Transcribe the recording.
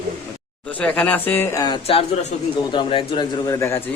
দর্শক এখানে আছে 4 জোড়া শৌখিন কবুতর, আমরা এক জোড়া এক জোড়া করে দেখাচ্ছি।